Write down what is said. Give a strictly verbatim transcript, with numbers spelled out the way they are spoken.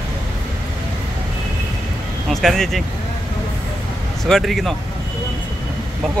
നമസ്കാരം ചേച്ചി, സുഖമായിട്ടിരിക്കുന്നോ?